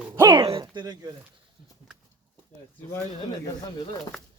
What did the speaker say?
Rivayetlere göre. Evet, rivayetlere göre.